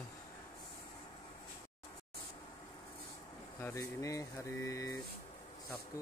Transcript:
Hari ini hari Sabtu.